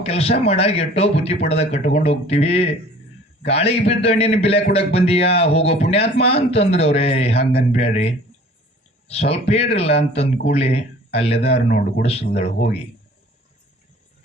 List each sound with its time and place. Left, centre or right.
0.0 s a man's voice: left
9.3 s a man's voice: left